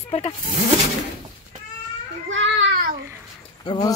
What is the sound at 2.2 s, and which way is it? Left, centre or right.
Children playing, right.